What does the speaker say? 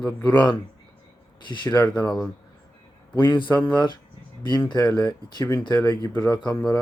Duran kişilerden alın. Bu insanlar 1000 TL, 2000 TL gibi rakamlara.